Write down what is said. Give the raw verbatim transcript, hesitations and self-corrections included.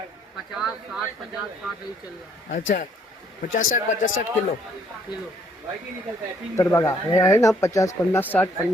पचास साठ, पचास साठ ही चल रहा है. अच्छा, पचास साठ, पचास साठ किलो. किलो. तर बघा, हे आहे ना पचास पन्नास साठ.